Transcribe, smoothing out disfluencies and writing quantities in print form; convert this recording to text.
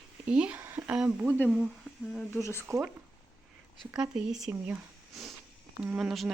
І будемо дуже скоро шукати її сім'ю. У мене вже.